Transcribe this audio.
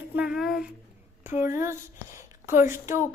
Öğretmenim polis kaçtı.